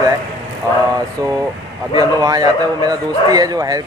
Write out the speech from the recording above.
है। सो अभी हम लोग वहाँ जाते हैं, वो मेरा दोस्त ही है जो हेयर।